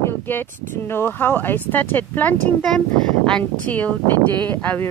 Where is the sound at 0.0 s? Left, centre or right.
Left.